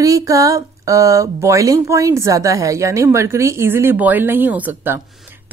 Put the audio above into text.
का boiling point ज्यादा है, यानी mercury easily boil नहीं हो सकता।